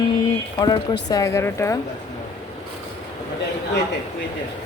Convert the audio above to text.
Order করছে 11টা।